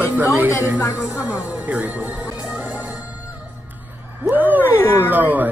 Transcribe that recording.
Know that it's not gonna come on. Period. Woo, Lord.